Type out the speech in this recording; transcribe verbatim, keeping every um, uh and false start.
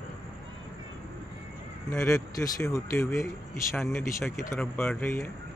नैऋत्य से होते हुए ईशान्य दिशा की तरफ बढ़ रही है।